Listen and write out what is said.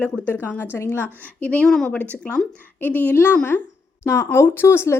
கொடுத்துருக்காங்க, சரிங்களா? இதையும் நம்ம படிச்சுக்கலாம். இது இல்லாமல் நான் அவுட் சோர்ஸில்.